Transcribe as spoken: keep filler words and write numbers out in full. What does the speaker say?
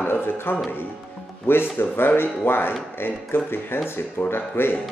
Of the company with the very wide and comprehensive product range.